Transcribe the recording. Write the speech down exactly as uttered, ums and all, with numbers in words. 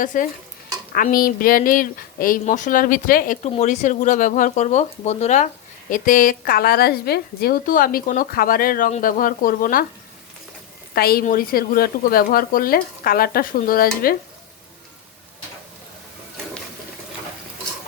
আছে। আমি বিরিয়ানির এই মশলার ভিতরে একটু মরিচের গুঁড়ো ব্যবহার করব বন্ধুরা, এতে কালার আসবে। যেহেতু আমি কোনো খাবারের রং ব্যবহার করব না, তাই এই মরিচের গুঁড়াটুকু ব্যবহার করলে কালারটা সুন্দর আসবে।